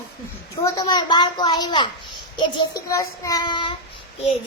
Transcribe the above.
જો તમારા બાળકો આવ્યા. એ જય શ્રી કૃષ્ણ, એ.